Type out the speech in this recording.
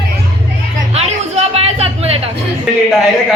आणि उजवा पायाच आतमध्ये टाक. डायरेक्ट.